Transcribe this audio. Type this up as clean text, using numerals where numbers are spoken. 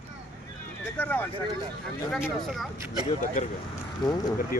దగ్గర రావాలి సార్. దూరంగా వస్తుందా? వీడియో దగ్గరగా.